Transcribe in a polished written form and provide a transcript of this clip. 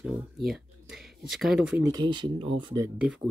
So yeah, it's kind of indication of the difficulty.